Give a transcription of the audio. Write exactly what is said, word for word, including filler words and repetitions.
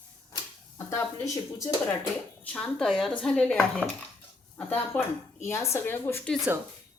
आता आपले शेपूचे पराठे छान तयार झालेले आहेत. आता आपण या सगळ्या गोष्टीचं.